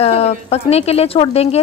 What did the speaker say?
पकने के लिए छोड़ देंगे।